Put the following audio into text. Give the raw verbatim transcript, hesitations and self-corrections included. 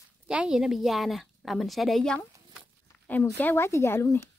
Trái gì nó bị già nè là mình sẽ để giống. Đây một trái quá trời dài luôn nè.